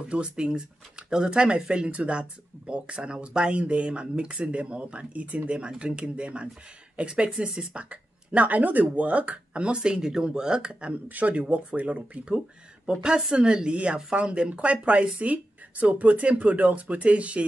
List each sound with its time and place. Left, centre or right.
0.0 s speech: right
11.1 s speech: right